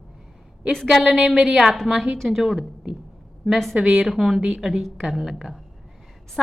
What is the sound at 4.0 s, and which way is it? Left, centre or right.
A woman's voice, centre.